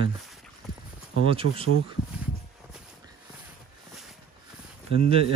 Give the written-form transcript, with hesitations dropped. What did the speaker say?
Hava çok soğuk. Ben de.